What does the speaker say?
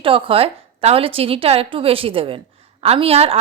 টক হয় তাহলে চিনিটা আর একটু বেশি দেবেন। আমি আর